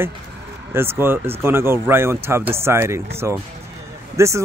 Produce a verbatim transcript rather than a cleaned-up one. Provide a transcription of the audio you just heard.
It's go, it's gonna go right on top of the siding. So this is.